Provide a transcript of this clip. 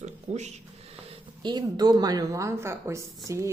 Кущ. І домалювала ось ці.